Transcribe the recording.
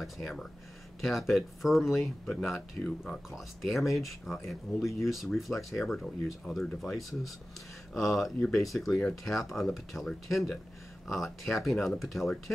Hammer. Tap it firmly, but not to cause damage, and only use the reflex hammer. Don't use other devices. You're basically going to tap on the patellar tendon. Tapping on the patellar tendon.